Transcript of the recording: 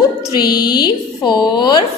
3, 4.